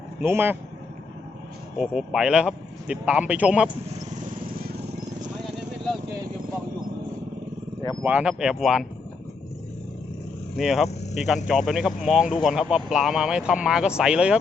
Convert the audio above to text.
หนูมา โอ้โห ไปแล้วครับ ติดตามไปชมครับ แอบหวานครับ แอบหวาน นี่ครับ มีการจอบแบบนี้ครับ มองดูก่อนครับว่าปลามาไหมถ้ามาก็ใส่เลยครับ